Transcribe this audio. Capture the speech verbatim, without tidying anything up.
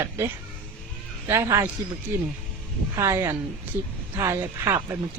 เด้ ได้ถ่ายคลิปเมื่อกี้นี่ ถ่ายอันคลิปถ่ายภาพไปเมื่อกี้.